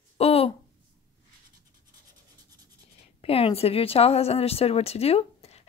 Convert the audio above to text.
U. Parents, if your child has understood what to do,